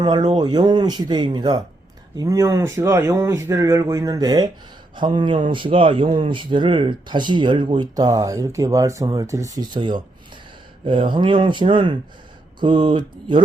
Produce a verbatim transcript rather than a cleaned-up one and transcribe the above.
그야말로 영웅시대입니다. 임영웅 씨가 영웅시대를 열고 있는데 황영웅 씨가 영웅시대를 다시 열고 있다, 이렇게 말씀을 드릴 수 있어요. 에, 황영웅 씨는 그 여러